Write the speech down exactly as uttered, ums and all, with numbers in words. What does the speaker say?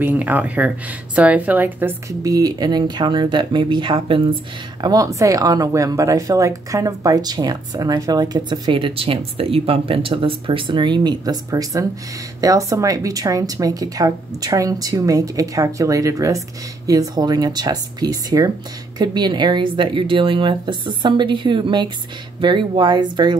Being out here. So I feel like this could be an encounter that maybe happens, I won't say on a whim, but I feel like kind of by chance, and I feel like it's a fated chance that you bump into this person or you meet this person. They also might be trying to make a cal- trying to make a calculated risk. He is holding a chest piece here. Could be an Aries that you're dealing with. This is somebody who makes very wise, very